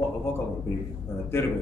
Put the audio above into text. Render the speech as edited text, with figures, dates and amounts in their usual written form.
Vakavampi.